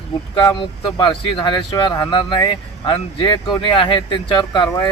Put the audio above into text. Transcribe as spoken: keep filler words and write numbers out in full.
गुटखामुक्त बार्शी झाल्याशिवाय राहणार नाही आणि जे कोणी आहे त्यांच्यावर कारवाई.